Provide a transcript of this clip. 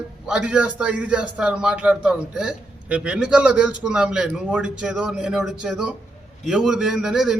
అది చేస్తా ఇది చేస్తా అని మాట్లాడుతూ ఉంటే రేపు ఎన్నికల్లో తెలుసుకుందాంలే, నువ్వు ఓడిచ్చేదో నేను ఓడిచ్చేదో ఏ ఊరిది ఏందనేది.